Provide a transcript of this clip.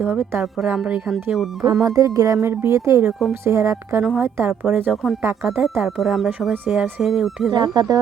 হবে, তারপরে আমরা এখান দিয়ে উঠবো। আমাদের গ্রামের বিয়েতে এরকম চেয়ার আটকানো হয়, তারপরে যখন টাকা দেয় তারপরে আমরা সবাই চেয়ার ছেড়ে উঠে যাই। টাকা দেওয়ার।